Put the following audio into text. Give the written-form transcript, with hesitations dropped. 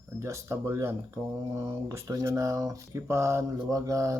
Adjustable yan. Kung gusto nyo ng sikipan, luwagan.